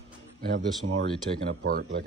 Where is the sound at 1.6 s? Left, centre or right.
Right.